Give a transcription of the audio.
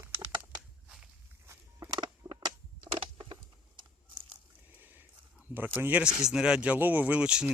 Браконьєрські знаряддя лову вилучені.